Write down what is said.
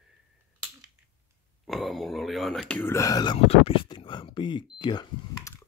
Aamulla oli ainakin ylhäällä, mutta pistin vähän piikkiä.